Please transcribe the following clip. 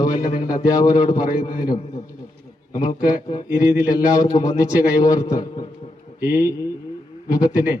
അതുപോലെ തന്നെ നിങ്ങളുടെ അധ്യാപകരോട് പറയുന്നതിനും നമ്മൾക്ക് ഈ രീതിയിൽ എല്ലാവർക്കും ഒന്നിച്ച് കൈകോർത്ത് ഈ വിപത്തിനെ.